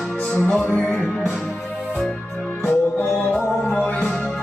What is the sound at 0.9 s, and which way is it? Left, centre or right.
Music, centre.